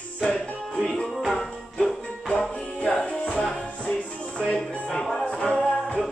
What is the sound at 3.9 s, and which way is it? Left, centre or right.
Music, left.